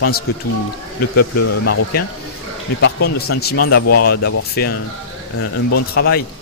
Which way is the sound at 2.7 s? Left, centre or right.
Left.